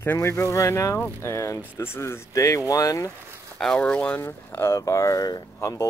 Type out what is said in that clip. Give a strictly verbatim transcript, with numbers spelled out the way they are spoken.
McKinleyville right now, and this is day one, hour one of our humble